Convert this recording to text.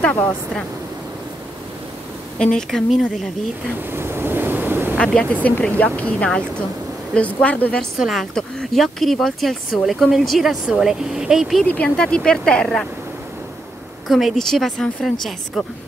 Vostra. E nel cammino della vita abbiate sempre gli occhi in alto, lo sguardo verso l'alto, gli occhi rivolti al sole come il girasole e i piedi piantati per terra, come diceva San Francesco.